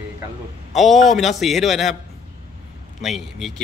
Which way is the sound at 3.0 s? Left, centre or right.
Centre.